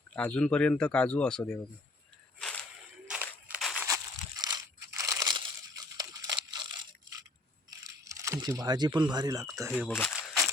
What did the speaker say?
अजूनपर्यंत काजू असं ते बघा. त्यांची भाजी पण भारी लागतं. हे बघा.